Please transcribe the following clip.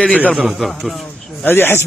اللي ضربوا هذه حسب.